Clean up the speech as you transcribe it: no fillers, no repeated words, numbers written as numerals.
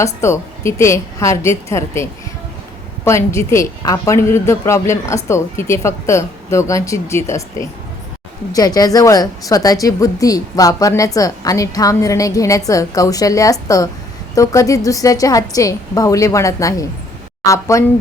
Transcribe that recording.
असतो तिथे हारजीत ठरते, पण जिथे आपण विरुद्ध प्रॉब्लेम असतो तिथे फक्त दोघांचीच जीत असते. ज्याच्याजवळ स्वतःची बुद्धी वापरण्याचं आणि ठाम निर्णय घेण्याचं कौशल्य असतं, तो कधीच दुसऱ्याच्या हातचे बाहुले बनत नाही. आपण.